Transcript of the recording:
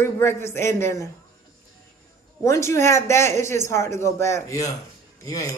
Free breakfast and dinner. Once you have that, it's just hard to go back. Yeah. You ain't.